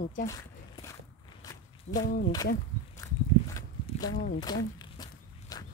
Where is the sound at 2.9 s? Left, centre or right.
Centre.